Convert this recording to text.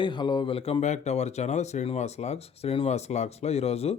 Hello, welcome back to our channel Srinivas vlogs. Srinivas లాగ్స్లో ఈరోజు.